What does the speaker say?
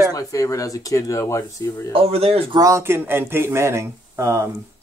My favorite as a kid wide receiver. Yeah. Over there is Gronk and Peyton Manning.